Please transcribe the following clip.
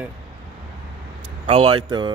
I like the